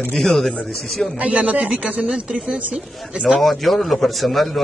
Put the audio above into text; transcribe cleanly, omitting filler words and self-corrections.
De la decisión, ¿no? ¿Y la notificación del TRIFE, sí? ¿Está? No, yo en lo personal no.